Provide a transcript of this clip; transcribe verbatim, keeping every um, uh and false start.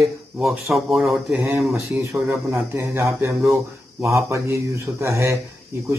Workshop वगैरह होते हैं, मशीन्स वगैरह बनाते हैं जहाँ पे हम लोग, वहाँ पर ये यूज होता है। ये कुछ।